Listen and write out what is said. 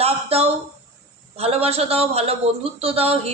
লাভ দাও, ভালোবাসা দাও, ভালো বন্ধুত্ব দাও।